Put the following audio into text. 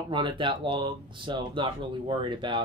Run it that long, so I'm not really worried about